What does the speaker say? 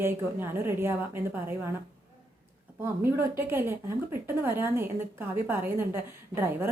ആയിക്കോ, ഞാനും റെഡിയാവാം എന്ന് പറയുവാണ്. അപ്പോൾ അമ്മ ഇവിടെ ഒറ്റയ്ക്കല്ലേ, നമുക്ക് പെട്ടെന്ന് വരാന്നേ എന്ന് കാവ്യ പറയുന്നുണ്ട്. ഡ്രൈവർ.